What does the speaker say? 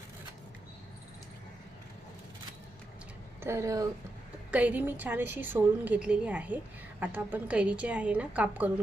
तर कैरी मी छान अशी सोलून घेतलेली आहे. आता आपण कैरीचे आहे ना काप करून.